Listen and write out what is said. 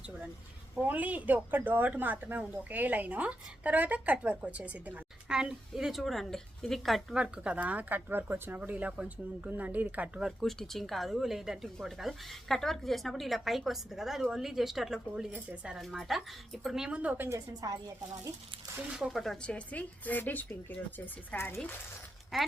చూడండి, ఓన్లీ ఇది ఒక్క డాట్ మాత్రమే ఉంది, ఒకే లైన్. తర్వాత కట్ వర్క్ వచ్చేసిద్ది మన. అండ్ ఇది చూడండి, ఇది కట్ వర్క్ కదా. కట్ వర్క్ వచ్చినప్పుడు ఇలా కొంచెం ఉంటుందండి. ఇది cut work, stitching కాదు, లేదంటే ఇంకోటి కాదు. కట్ వర్క్ చేసినప్పుడు ఇలా పైకి వస్తుంది కదా, అది ఓన్లీ జస్ట్ అట్లా ఫోల్డ్ చేసేసారనమాట. ఇప్పుడు మీ ముందు ఓపెన్ చేసిన శారీ కదా అది. ఇంకొకటి వచ్చేసి రెడ్డిష్ పింక్, ఇది వచ్చేసి శారీ. అండ్.